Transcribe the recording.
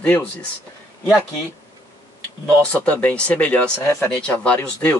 Deuses. E aqui, nossa também semelhança referente a vários deuses.